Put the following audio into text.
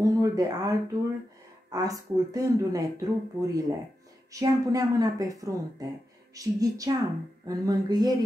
Unul de altul, ascultându-ne trupurile, și ea îmi punea mâna pe frunte și ghiceam în mângâierile.